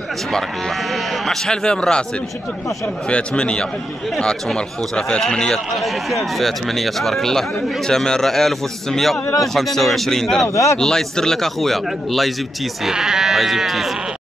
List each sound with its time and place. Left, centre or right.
1.2 s a man's voice: centre
3.1 s a man's voice: centre
10.5 s speech: left
10.8 s speech: centre
12.8 s speech: centre